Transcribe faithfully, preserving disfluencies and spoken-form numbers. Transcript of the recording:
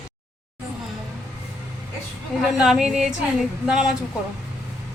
এই জন্য নামিয়ে নিয়েছি। দাঁড়া, চুপ করো।